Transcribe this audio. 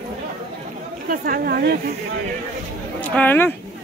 Gay na.